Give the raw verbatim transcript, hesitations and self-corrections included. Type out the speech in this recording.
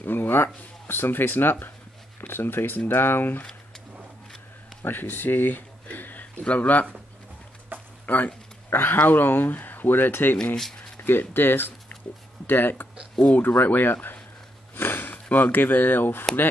Some facing up, some facing down, as you see, blah blah blah. Alright, how long would it take me to get this deck all the right way up? Well, give it a little flick.